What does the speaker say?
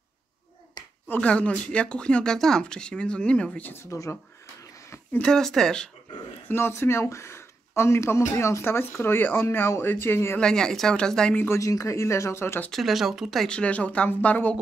Ogarnąć. Ja kuchnię ogarnęłam wcześniej, więc on nie miał, wiecie, co dużo. I teraz też. W nocy miał on mi pomóc i on wstawać, skoro on miał dzień lenia i cały czas daj mi godzinkę i leżał cały czas. Czy leżał tutaj, czy leżał tam w barłogu.